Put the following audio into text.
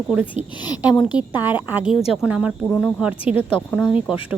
করেছি, এমনকি তার আগেও যখন আমার পুরনো ঘর ছিল তখনও আমি কষ্ট।